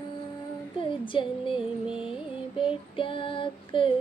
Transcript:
जन्मे बेट्याक।